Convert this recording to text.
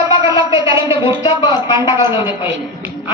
डब्बा करायला लागतोय, त्याला ते गुपचाप बस, पाणी टाकायला जाऊ दे पहिले.